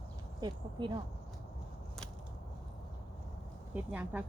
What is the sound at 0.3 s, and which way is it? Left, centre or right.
Speech, centre.